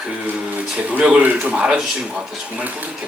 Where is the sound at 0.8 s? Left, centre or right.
Right.